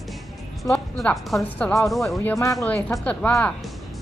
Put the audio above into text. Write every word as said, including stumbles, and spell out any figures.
ลดระดับคอเลสเตอรอลด้วยโอ้เยอะมากเลย ถ้าเกิดว่า